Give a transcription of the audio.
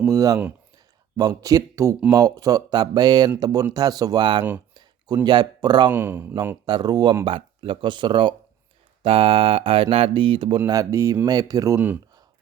เมือง បងឈិត ធូកម៉ោ ស្រុកតាបែន ตำบลท่าสว่าง คุณยายปรอง หนองตาร่วม បាទ แล้วก็ស្រុកนาดี ตำบลนาดี แม่พิรุณ